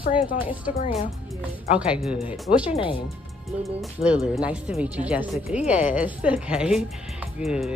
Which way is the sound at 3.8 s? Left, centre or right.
Centre.